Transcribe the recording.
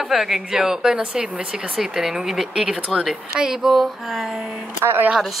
Fucking sjov. Gå ind og se den, hvis I ikke har set den endnu. I vil ikke fortryde det. Hej Ibo. Hej. Ej, og jeg har det.